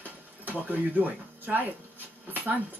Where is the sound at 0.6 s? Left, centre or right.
Right.